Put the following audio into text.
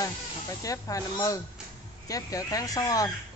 Một cái chép 250, chép trở kháng 6 ohm.